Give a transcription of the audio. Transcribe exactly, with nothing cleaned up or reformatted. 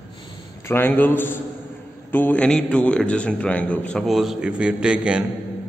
Triangles, two any two adjacent triangles. Suppose if we have taken